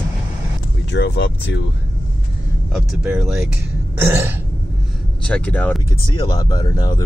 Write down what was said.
We drove up to Bear Lake. Check it out. We could see a lot better now that